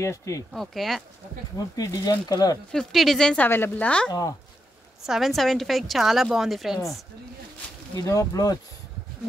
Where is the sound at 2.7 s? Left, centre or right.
Centre.